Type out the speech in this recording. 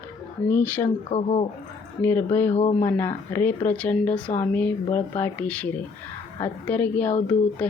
निःशंक हो निर्भय हो मना रे प्रचंड स्वामी बळ पाठीशी रे. अंतर्ज्ञ अवधूत.